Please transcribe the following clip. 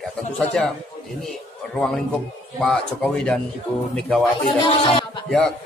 Ya, tentu saja ini ruang lingkup Pak Jokowi dan Ibu Megawati dan bersama. Ya.